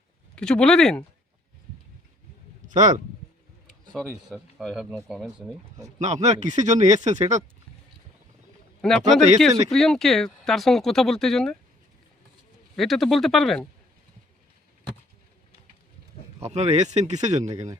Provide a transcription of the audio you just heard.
কিছু বলে দিন। Sir. Sorry sir, I have no comments any. না, আপনারা কিসের জন্য এসেছেন সেটা? মানে আপনাদের কে এসেছেন? সুপ্রিয়ম কে, তার সঙ্গে কথা বলতে জন্য, এটা তো বলতে পারবেন। আপনারা এসেছেন কিসের জন্য এখানে?